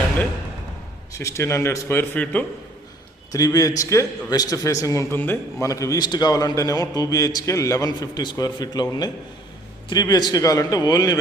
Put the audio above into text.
అండి. 1600 square feet, 3 BHK, west facing ఉంటుంది. మనకి ఈస్ట్ కావాలంటేనేమో 2 BHK 1150 square ఫీట్లో ఉన్నాయి. 3 BHK కావాలంటే ఓన్లీ.